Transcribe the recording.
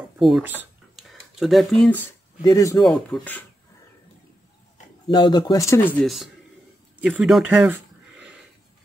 ports. So that means there is no output. Now the question is this: if we don't have